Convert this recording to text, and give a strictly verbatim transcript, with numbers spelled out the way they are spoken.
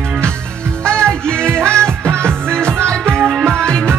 A year has passed since I wrote my